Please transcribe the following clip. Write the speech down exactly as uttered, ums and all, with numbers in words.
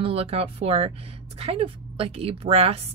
On the lookout for. It's kind of like a brass.